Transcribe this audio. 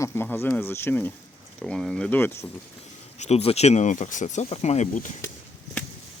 Магазини зачинені, то вони не думають, що тут зачинено так все. Це так має бути.